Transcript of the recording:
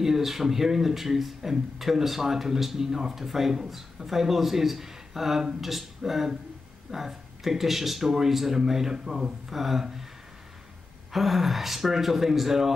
Ears from hearing the truth and turn aside to listening after fables. Fables is just fictitious stories that are made up of spiritual things that are